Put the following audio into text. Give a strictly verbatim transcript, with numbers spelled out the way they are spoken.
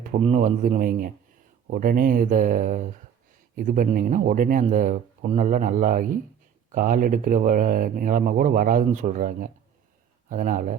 புண்ணு வந்ததுன்னு வைங்க, உடனே இதை இது பண்ணிங்கன்னா உடனே அந்த புண்ணெல்லாம் நல்லாகி கால் எடுக்கிற வ நிலம கூட வராதுன்னு சொல்கிறாங்க. அதனால்.